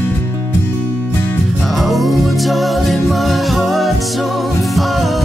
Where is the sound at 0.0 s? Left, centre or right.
Left.